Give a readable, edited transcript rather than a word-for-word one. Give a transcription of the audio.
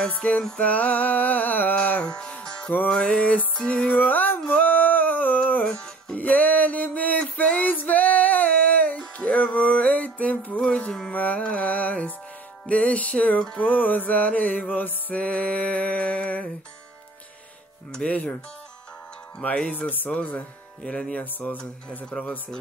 Esquentar. Conheci o amor e ele me fez ver que eu voei tempo demais. Deixa eu pousar em você. Um beijo. Maísa Souza, Iraninha Souza, essa é pra você.